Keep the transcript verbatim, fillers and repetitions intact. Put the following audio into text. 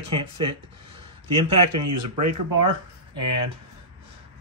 Can't fit the impact, I'm gonna use a breaker bar and